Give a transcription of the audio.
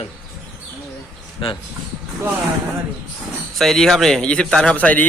นั่น ใส่ดีครับนี่20 ตันครับใส่ดี